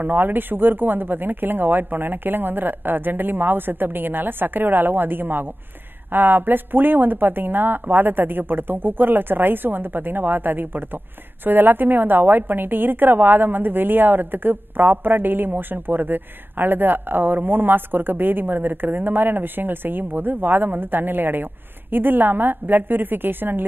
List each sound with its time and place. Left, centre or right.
0.0 s a woman's voice: right